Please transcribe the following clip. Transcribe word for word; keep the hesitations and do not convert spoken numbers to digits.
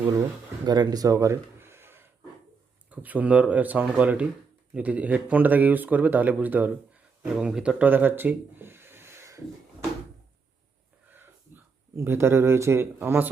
বলবো গ্যারান্টি সহকারে। খুব সুন্দর এর সাউন্ড কোয়ালিটি। যদি হেডফোনটা থেকে ইউজ করবে তাহলে বুঝতে পারবে। এবং ভিতরটাও দেখাচ্ছি, ভেতরে রয়েছে আমার।